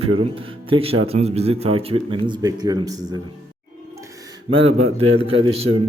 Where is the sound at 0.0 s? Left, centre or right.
Right.